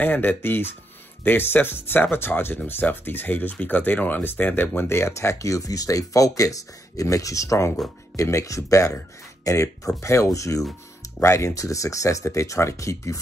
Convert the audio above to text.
That they're self-sabotaging themselves, these haters, because they don't understand that when they attack you, if you stay focused, it makes you stronger, it makes you better, and it propels you right into the success that they're trying to keep you.